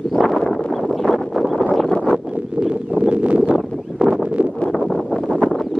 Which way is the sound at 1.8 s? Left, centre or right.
Left.